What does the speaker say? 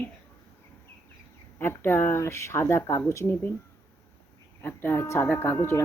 একটা সাদা কাগজ নেবেন, একটা সাদা কাগজ।